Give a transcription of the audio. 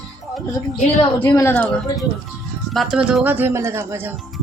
ধুয়ে দাও, ধুয়ে মেলে দাও গা। বাথরুমে ধোগা, ধুয়ে মেলে দাও গা, যাও।